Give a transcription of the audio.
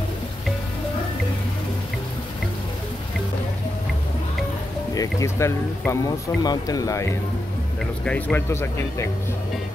Y aquí está el famoso Mountain Lion, de los que hay sueltos aquí en Texas.